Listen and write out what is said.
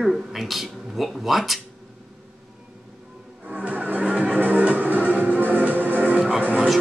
And what? Oh, come on.